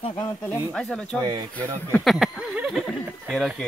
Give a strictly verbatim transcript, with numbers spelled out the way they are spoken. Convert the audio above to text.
Sacando el teléfono. Ahí se lo echó. Pues, quiero que... quiero que...